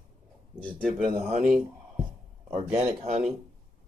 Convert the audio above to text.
Just dip it in the honey, organic honey.